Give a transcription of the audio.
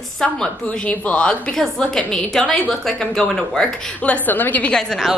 Somewhat bougie vlog, because look at me. Don't I look like I'm going to work? Listen, let me give you guys an